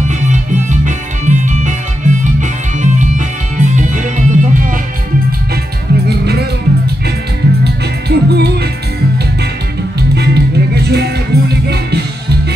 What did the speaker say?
De aquí de Mazatán, de Guerrero. Pero qué chulada de público.